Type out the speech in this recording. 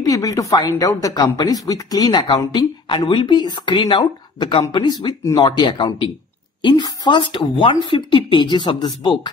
Be able to find out the companies with clean accounting and will be screen out the companies with naughty accounting. In first 150 pages of this book,